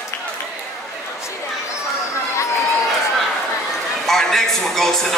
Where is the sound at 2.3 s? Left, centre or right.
Left.